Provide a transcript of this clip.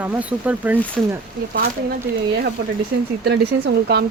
செம சூப்பர் பிரிண்ட்ஸுங்க. இங்கே பார்த்தீங்கன்னா தெரியும், ஏகப்பட்ட டிசைன்ஸ். இத்தனை டிசைன்ஸ் உங்களுக்கு.